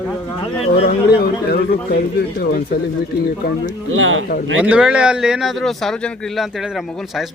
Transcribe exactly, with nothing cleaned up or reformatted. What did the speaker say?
ಅವ್ರ ಅಂಗಡಿ ಅವ್ರಿಗೆ ಎಲ್ಲರೂ ಕರೆದ್ಬಿಟ್ಟು ಒಂದ್ಸಲಿ ಮೀಟಿಂಗ್ ಇಟ್ಕೊಂಡ್ಬಿಟ್ಟು ಮಾತಾಡ್ಬಿಟ್ಟು. ಒಂದ್ ವೇಳೆ ಅಲ್ಲಿ ಏನಾದರೂ ಸಾರ್ವಜನಿಕರು ಇಲ್ಲ ಅಂತ ಹೇಳಿದ್ರೆ ಆ ಮಗುನ ಸಾಯಿಸ್.